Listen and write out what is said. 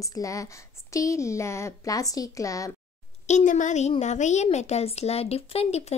ஸ்டீலில், பிளாஸ்டிக்கில், இந்த மாதிரி நிறைய மெட்டல்ஸில் டிஃப்ரெண்ட் டிஃப்ரெண்ட்.